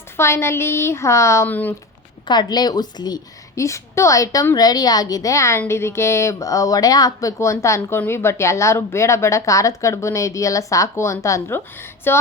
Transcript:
Finally ಕಡಲೆ ಉಸ್ಲಿ, ಇಷ್ಟು item ready ಆಗಿದೆ. ಆ್ಯಂಡ್ ಇದಕ್ಕೆ ವಡೆ ಹಾಕಬೇಕು ಅಂತ ಅಂದ್ಕೊಂಡ್ವಿ, ಬಟ್ ಎಲ್ಲರೂ ಬೇಡ ಬೇಡ, ಖಾರದ ಕಡುಬುನೇ ಇದೆಯಲ್ಲ ಸಾಕು ಅಂತ ಅಂದರು. ಸೊ.